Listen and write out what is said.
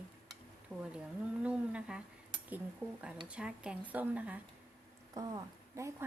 ถั่วเหลืองนุ่มๆนะคะ กินคู่กับรสชาติแกงส้มนะคะ ก็ได้ความ